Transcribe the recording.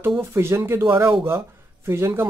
तो वो फिजन के द्वारा होगा। फिजन का।